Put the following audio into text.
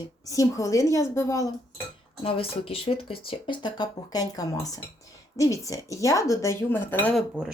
7 хвилин я збивала на високій швидкості, ось така пухкенька маса. Дивіться, я додаю мигдалеве борошно.